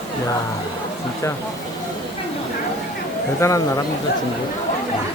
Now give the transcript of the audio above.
야, 진짜 대단한 나라입니다, 중국.